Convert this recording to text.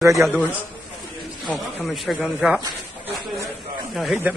Vereadores. Bom, estamos chegando já. Na rede.